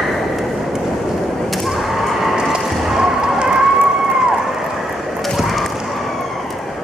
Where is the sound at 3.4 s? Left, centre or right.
Centre.